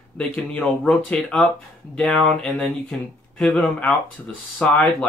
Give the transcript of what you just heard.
They can, you know, rotate up, down, and then you can pivot them out to the side.